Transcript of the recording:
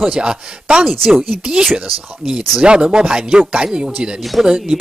客气啊，当你只有一滴血的时候，你只要能摸牌，你就赶紧用技能，你不能。